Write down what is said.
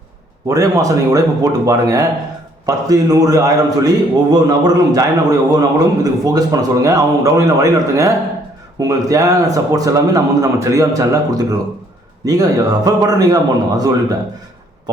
ஒரே மாதம் நீங்கள் உழைப்பு போட்டு பாருங்கள். 10, 100, 1000 சொல்லி ஒவ்வொரு நபர்களும் ஜாயின் ஆகக்கூடிய ஒவ்வொரு நபரும் இதுக்கு ஃபோக்கஸ் பண்ண சொல்லுங்கள். அவங்க டவுனில் வழி நடத்துங்க. உங்களுக்கு தேவையான சப்போர்ட்ஸ் எல்லாமே நம்ம வந்து நம்ம டெலிகிராம் சேனலில் கொடுத்துட்டு இருக்கோம். நீங்கள் ரெஃபர் பண்ணுற நீங்கள் தான் பண்ணணும், அது சொல்லிட்டேன்.